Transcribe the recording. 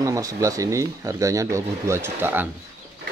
Nomor 11 ini harganya 22 jutaan.